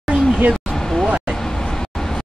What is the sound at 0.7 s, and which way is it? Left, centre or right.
Vehicle, centre.